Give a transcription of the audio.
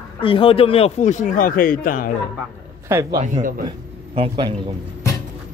以后就没有复兴号可以搭了。太棒了，太棒了！关一个门。好，关一个门。